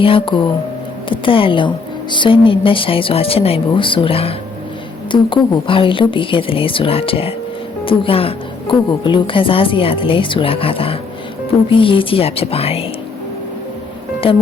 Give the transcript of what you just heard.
ယောက်ကိုတသက်လုံးစွဲနှစ်နှက်ရှိုင်းစွာချစ်နိုင်ဖို့ဆိုတာသူကိုယ့်ကိုဘာတွေလုပ်ပေးခဲ့သလဲဆိုတာထက်သူကကိုယ့်ကိုဘယ်လိုခံစားစေရသလဲဆိုတာကသာပိုပြီးအရေးကြီးတာဖြစ်ပါတယ်။